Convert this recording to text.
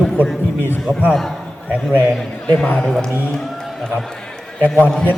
ทุกคนที่มีสุขภาพแข็งแรงได้มาในวันนี้นะครับ แต่ก่อนที่จะ